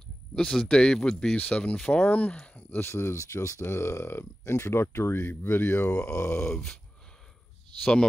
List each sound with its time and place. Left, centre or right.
0.3 s speech: centre
0.7 s groan: centre
1.3 s speech: left
2.7 s speech: left
3.7 s speech: left
5.2 s speech: left
6.0 s speech: left
6.4 s groan: centre
7.8 s groan: centre